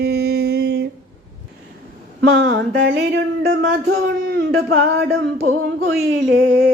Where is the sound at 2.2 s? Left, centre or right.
Right.